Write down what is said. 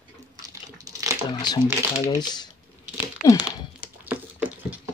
Kita langsung buka guys.